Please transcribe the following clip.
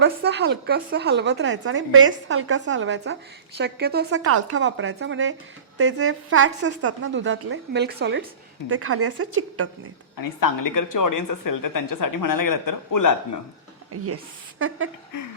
थोडंसं हलकंसं हलवत राहायचं आणि बेस हलकासा हलवायचा. शक्यतो असा कालथा वापरायचा, म्हणजे ते जे फॅट्स असतात ना दुधातले, मिल्क सॉलिड्स, ते खाली असं चिकटत नाहीत. आणि सांगलीकरची ऑडियन्स असेल तर त्यांच्यासाठी म्हणायला गेलं तर पुलातनं. येस.